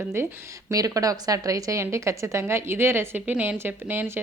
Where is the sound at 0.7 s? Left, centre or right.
Right.